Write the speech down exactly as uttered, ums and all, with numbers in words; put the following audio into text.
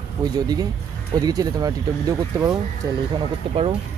ওই যে ওদিকে, ওদিকে চাইলে তোমরা টিকটক ভিডিও করতে পারো, চাইলে এখানেও করতে পারো।